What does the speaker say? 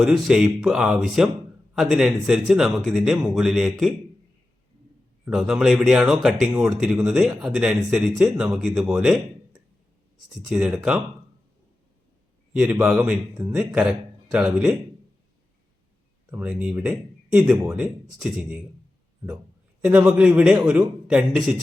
ഒരു ഷേപ്പ് ആവശ്യം, അതിനനുസരിച്ച് നമുക്കിതിന്റെ മുകളിലേക്ക് ഉണ്ടോ, നമ്മൾ എവിടെയാണോ കട്ടിങ് കൊടുത്തിരിക്കുന്നത് അതിനനുസരിച്ച് നമുക്കിതുപോലെ സ്റ്റിച്ച് ചെയ്തെടുക്കാം. ഈ ഒരു ഭാഗം നിന്ന് കറക്റ്റ് അളവിൽ നമ്മളിനി ഇവിടെ ഇതുപോലെ സ്റ്റിച്ചിങ് ചെയ്യുക ഉണ്ടോ. ഇനി നമുക്ക് ഇവിടെ ഒരു 2 സ്റ്റിച്ച്.